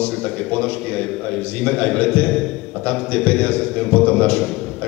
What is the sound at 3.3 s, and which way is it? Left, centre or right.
Speech, left.